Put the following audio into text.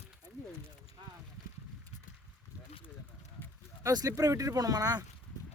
ஸ்லிப்பரை விட்டுட்டு போகணுமாண்ணா?